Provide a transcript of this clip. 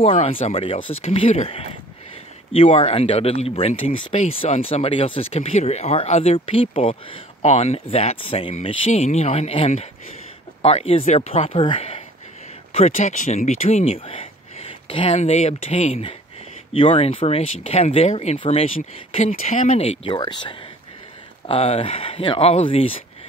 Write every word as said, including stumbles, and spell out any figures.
Are on somebody else's computer. You are undoubtedly renting space on somebody else's computer. Are other people on that same machine? You know, and, and are, is there proper protection between you? Can they obtain your information? Can their information contaminate yours? Uh, you know, all of these.